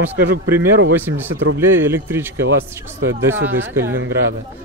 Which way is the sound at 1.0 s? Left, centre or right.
Centre.